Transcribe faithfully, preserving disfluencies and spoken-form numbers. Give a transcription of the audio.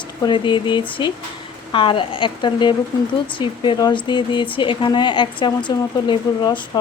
করে দিয়ে দিয়েছি। আর একটা লেবু কিন্তু চিপে রস দিয়ে দিয়েছি। এখানে এক চামচের মতো লেবুর রস।